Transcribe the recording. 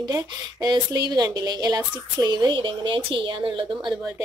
ഇതിന്റെ സ്ലീവ് കണ്ടില്ലേ, elastic sleeve, ഇതെങ്ങനെയാണ് ചെയ്യാന്നുള്ളതും അതുപോലെ.